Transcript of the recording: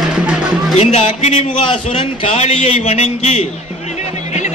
இந்த அக்னிமுகாசுரன் காளியை வணங்கி.